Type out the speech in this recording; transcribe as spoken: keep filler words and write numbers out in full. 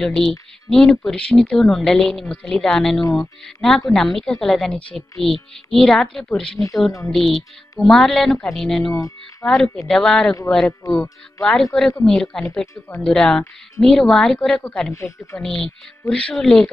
నేను పురుషునితో నుండలేని ముసలిదానను, నాకు నమ్మిక కలదని చెప్పి ఈ రాత్రి పురుషునితో నుండి కుమారులను కనినను. వారు పెద్దవారగు వరకు వారి కొరకు మీరు కనిపెట్టుకొందురా? మీరు వారి కొరకు కనిపెట్టుకొని పురుషుడు లేక.